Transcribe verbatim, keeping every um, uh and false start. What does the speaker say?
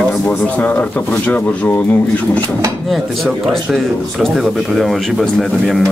Buvo, ta prasme, ar ta pradžia varžovų, nu, išmušė? Ne, tiesiog prastai, prastai labai pradėjom varžybas, leidom jiem.